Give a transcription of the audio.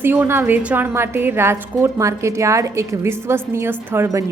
વેચાણ માટે રાજકોટ માર્કેટયાર્ડ એક વિશ્વસનીય સ્થળ બન્યું.